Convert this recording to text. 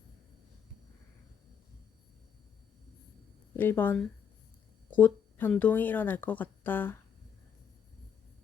1번 곧 변동이 일어날 것 같다.